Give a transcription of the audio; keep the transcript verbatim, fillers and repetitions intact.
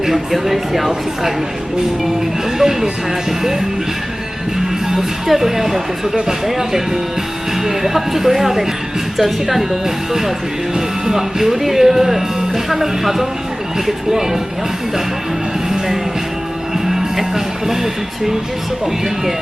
막 여덟 시, 아홉 시까지 있고 운동도 가야 되고 뭐 숙제도 해야 되고 조별과제 해야 되고 뭐 합주도 해야 되고 진짜 시간이 너무 없어가지고 뭔가 요리를 그 하는 과정도 되게 좋아하거든요, 혼자서. 근데 약간 그런 거 좀 즐길 수가 없는 게.